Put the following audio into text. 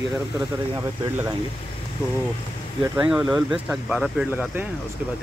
अगर हम तरह तरह यहाँ पे पेड़ लगाएंगे तो we are trying our level best. आज 12 पेड़ लगाते हैं, उसके बाद।